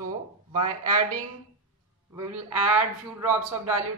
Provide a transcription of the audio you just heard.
So by adding, we will add few drops of dilute